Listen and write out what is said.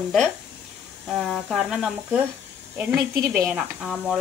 കാരണം നമുക്ക് എണ്ണ ഇത്തിരി വേണം. ആ മുളക്.